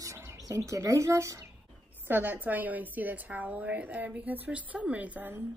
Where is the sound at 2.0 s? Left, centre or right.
Right.